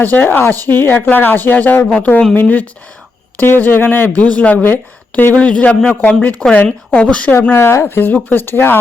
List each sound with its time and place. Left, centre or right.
0.0 s a woman's voice: left
4.2 s a woman's voice: left
7.5 s speech: left